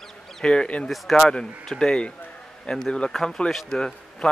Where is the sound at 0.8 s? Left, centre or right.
Centre.